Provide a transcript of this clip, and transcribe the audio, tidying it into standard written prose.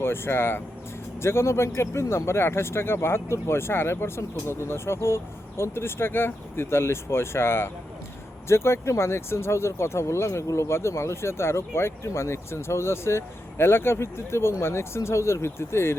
পয়সা। যে কোনো ব্যাংকের পিন নাম্বারে 28 টাকা 72 পয়সা, 2.5% প্রণোদনা সহ 29 টাকা 43 পয়সা। যে কয়েকটি মানি এক্সচেঞ্জ হাউসের কথা বললাম, এগুলো বাদে মালয়েশিয়াতে আরও কয়েকটি money exchange house আছে। এলাকা ভিত্তিতে এবং মানি এক্সচেঞ্জ হাউসের ভিত্তিতে এই